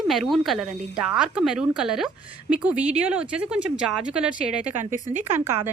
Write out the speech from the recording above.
Maroon colour అండి, dark maroon colour. మీకు వీడియోలో వచ్చేసి కొంచెం జాజు కలర్ షేడ్ అయితే కనిపిస్తుంది, కానీ కాదండి.